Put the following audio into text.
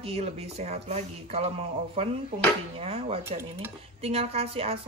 Lebih sehat lagi. Kalau mau oven fungsinya wajan ini tinggal kasih asam.